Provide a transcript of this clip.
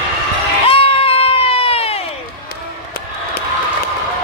Hey!